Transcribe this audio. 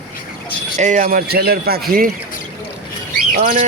এই আমার ছেলের পাখি। অনেক।